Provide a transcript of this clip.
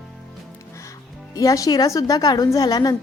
या शिरासुद्धा काढून झाल्यानंतर.